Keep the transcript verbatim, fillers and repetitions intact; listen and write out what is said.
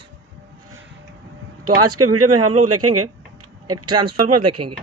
तो आज के वीडियो में हम लोग देखेंगे एक ट्रांसफार्मर देखेंगे।